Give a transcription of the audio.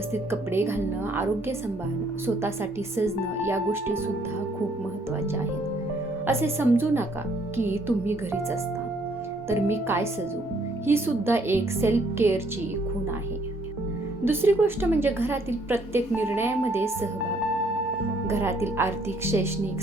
व्यवस्थित कपडे घालणं, आरोग्य सांभाळणं, स्वतःसाठी सजणं या गोष्टीसुद्धा खूप महत्त्वाच्या आहेत. असे समजू नका की तुम्ही घरीच असता तर मी काय सजू, ही सुद्धा एक सेल्फ केअरची खूण आहे. दुसरी गोष्ट म्हणजे घरातील प्रत्येक निर्णयामध्ये सहभाग. घरातील आर्थिक, शैक्षणिक.